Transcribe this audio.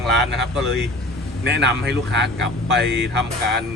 ร้านนะครับ ก็เลย แนะนำให้ลูกค้ากลับไปทำการ